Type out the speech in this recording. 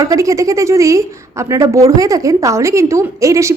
তরকারি খেতে খেতে যদি আপনারা বোর হয়ে থাকেন তাহলে কিন্তু এই রেসিপি।